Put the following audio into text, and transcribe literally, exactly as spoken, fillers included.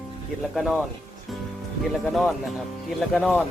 กินแล้วก็นอน กินแล้วก็นอนนะครับ กินแล้วก็นอน